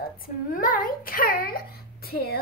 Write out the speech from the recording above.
It's my turn to.